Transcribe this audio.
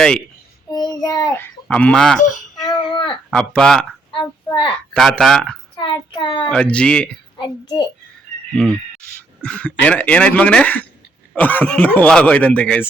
ಅಮ್ಮ, ಅಪ್ಪ, ತಾತ, ಅಜ್ಜಿ. ಅಜ್ಜಿ. ಏನಾಯ್ತು ಮಗನೇ? ನೋವಾಗೋಯ್ತಂತೆ ಗೈಸ್.